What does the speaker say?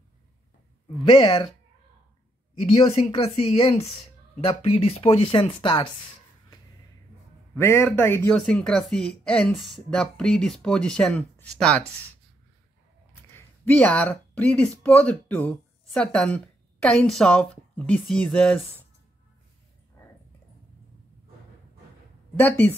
Where idiosyncrasy ends, the predisposition starts. Where the idiosyncrasy ends, the predisposition starts. We are predisposed to certain kinds of diseases. That is